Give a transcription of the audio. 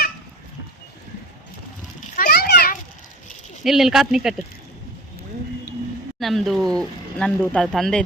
ನಿಲ್ ನಿಲ್ ಕಾತ್ ನಿಕ್ಕಟ್ಟು. ನಂದು ತಂದೆ.